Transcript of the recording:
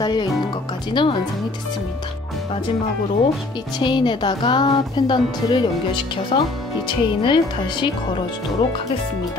달려있는 것까지는 완성이 됐습니다. 마지막으로 이 체인에다가 펜던트를 연결시켜서 이 체인을 다시 걸어주도록 하겠습니다.